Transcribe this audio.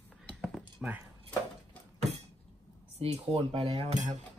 มา ซิลิโคนไปแล้วนะครับ